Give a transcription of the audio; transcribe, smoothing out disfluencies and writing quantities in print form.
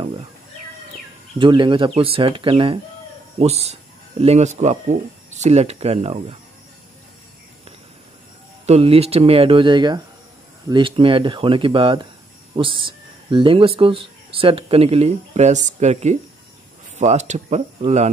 होगा। जो लैंग्वेज आपको सेट करना है उस लैंग्वेज को आपको सिलेक्ट करना होगा। तो लिस्ट में ऐड हो जाएगा। लिस्ट में ऐड होने के बाद उस लैंग्वेज को सेट करने के लिए प्रेस करके फास्ट पर लाना।